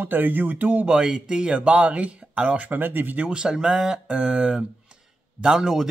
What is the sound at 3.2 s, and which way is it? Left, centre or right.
Speech, right.